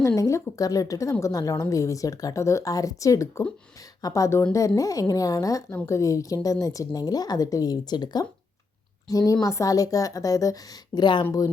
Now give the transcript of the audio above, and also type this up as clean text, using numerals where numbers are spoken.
എന്നുണ്ടെങ്കിൽ കുക്കറിലിട്ടിട്ട് നമുക്ക് നല്ലോണം വേവിച്ചെടുക്കാം കേട്ടോ. അത് അരച്ചെടുക്കും. അപ്പോൾ അതുകൊണ്ട് തന്നെ എങ്ങനെയാണ് നമുക്ക് വേവിക്കേണ്ടതെന്ന് വെച്ചിട്ടുണ്ടെങ്കിൽ അതിട്ട് വേവിച്ചെടുക്കാം. ഇനി മസാലയൊക്കെ, അതായത് ഗ്രാമ്പൂവിന്റെ